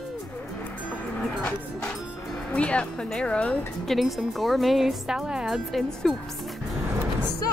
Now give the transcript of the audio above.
Oh my god, this is We at Panera getting some gourmet salads and soups. So.